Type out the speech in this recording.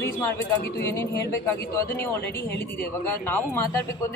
ಮಾಡಬೇಕಾಗಿತ್ತು, ಏನೇನು ಹೇಳಬೇಕಾಗಿತ್ತು, ಅದು ನೀವು ಆಲ್ರೆಡಿ ಹೇಳಿದ್ದೀರಿ. ಇವಾಗ ನಾವು ಮಾತಾಡಬೇಕು ಅಂದರೆ.